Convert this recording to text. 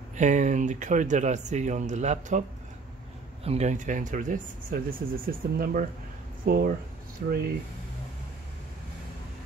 And the code that I see on the laptop, I'm going to enter this. So this is the system number 43.